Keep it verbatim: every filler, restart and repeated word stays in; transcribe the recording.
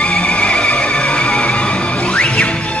(no speech)